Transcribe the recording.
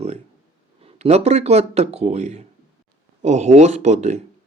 Наприклад, такої. Господи,